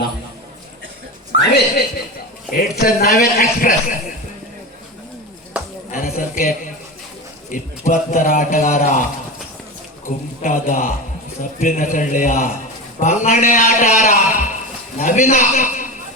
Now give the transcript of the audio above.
Naveen, it's Naveen Express. ಸಂಖ್ಯೆ 20ರ ಆಟಗಾರ, ಕುಮಟಾದ ಸಬ್ಬಿನ ಚಳ್ಳೆಯ ಬಂಗಣೆ ಆಟಗಾರ ನವೀನ.